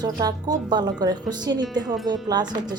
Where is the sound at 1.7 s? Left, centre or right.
Right.